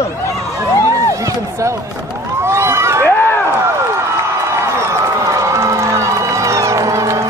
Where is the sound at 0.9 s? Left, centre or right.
Right.